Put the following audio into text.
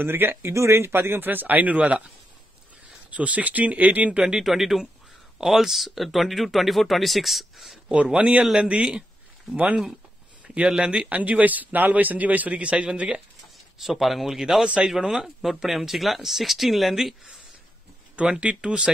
வந்திருக்கேன். இது ரேஞ்ச் பாத்தீங்கன்னா ஃப்ரெண்ட்ஸ் 500 ரூபா தான். So 16, 18, 20, 22, all 22, 24, 26. ஒரு 1 இயர்லேருந்து 5 வயசு, 4 வயசு, 5 வயசு வரைக்கும் சைஸ் வந்திருக்கு. ஸோ பாருங்க, உங்களுக்கு ஏதாவது சைஸ் வேணும்னா நோட் பண்ணி அமைச்சிக்கலாம். 16லேருந்து 22 சைஸ்.